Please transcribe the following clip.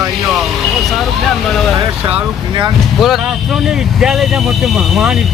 અહીંયા આવો. સારું જ્ઞાન મળે. અને સારું જ્ઞાન. બોલો. શાસ્ત્રોની વિદ્યાલય છે, મોટી મહાન.